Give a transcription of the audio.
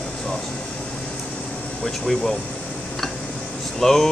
Sauce, which we will slowly.